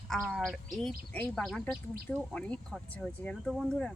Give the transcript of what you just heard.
আর এই বাগানটা তুলতেও অনেক খরচা হয়েছে জানো তো বন্ধুরা।